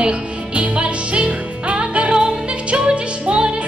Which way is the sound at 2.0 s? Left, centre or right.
Right.